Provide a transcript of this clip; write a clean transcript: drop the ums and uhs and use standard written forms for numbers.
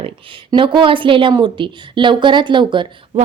नको असलेल्या मूर्ती लवकरात लवकर.